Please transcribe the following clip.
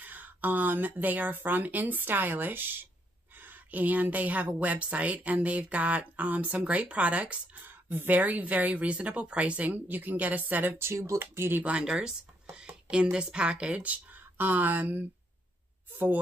They are from InStylish, and they have a website, and they've got some great products, very, very reasonable pricing. You can get a set of two beauty blenders in this package for